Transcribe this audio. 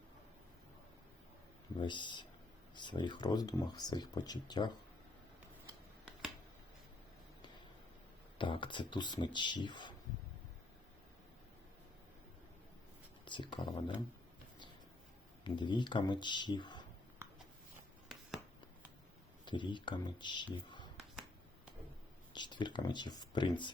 Весь в своїх роздумах, в своїх почуттях. Так, це туз мечів. Цікаво, да? Двійка мечів. Трійка мечів. Четвірка мечів, в принципі.